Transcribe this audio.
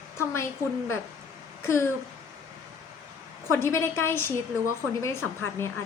ทำไมคุณแบบ คือ คนที่ไม่ได้ใกล้ชิดหรือว่าคนที่ไม่ได้สัมผัสเนี่ยอาจ